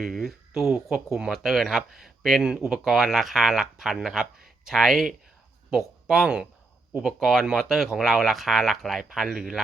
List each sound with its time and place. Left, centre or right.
0.0 s speech: centre
4.8 s speech: centre
6.2 s speech: centre
7.0 s speech: centre